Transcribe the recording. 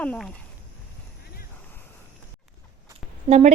വന്നതാണ്. നമ്മുടെ.